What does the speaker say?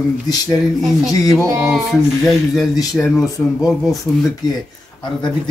Dişlerin inci gibi olsun. Güzel güzel dişlerin olsun. Bol bol fındık ye. Arada bir